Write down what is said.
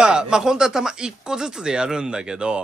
まあ本当は玉1個ずつでやるんだけど。